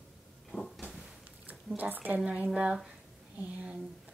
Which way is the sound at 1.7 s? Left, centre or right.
Right.